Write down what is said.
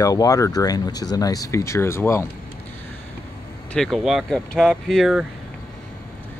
Water drain, which is a nice feature as well. Take a walk up top here.